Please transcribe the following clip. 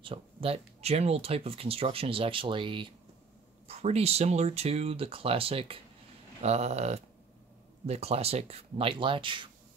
So that general type of construction is actually pretty similar to the classic Nightlatch.